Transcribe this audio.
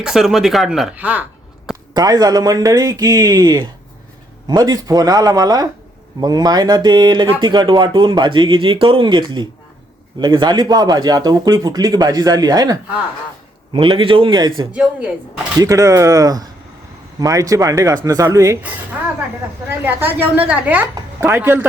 Mixer मध्ये काढणार. हा. काय झालं मंडळी की मधीच फोन आला मला, मग मायना ते लगेच तिखट वाटून भाजी गिजी करून घेतली, लगेच झाली पा भाजी. आता उकळी फुटली की भाजी झाली आहे ना. हा हा. मग लगेच जेवून घ्यायचं. जेवून घ्यायचं. इकडं मायचे भांडे घासणं चालू आहे. हा, भांडे घासून राहिले, आता जेवण झाले. काय केलं?